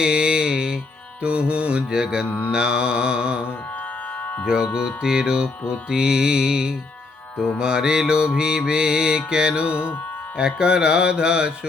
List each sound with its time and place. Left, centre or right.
0.0 s music: right
1.2 s mantra: right
2.2 s mantra: left
2.5 s mantra: right
4.2 s music: left
4.4 s mantra: centre